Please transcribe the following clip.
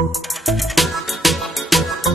(no speech)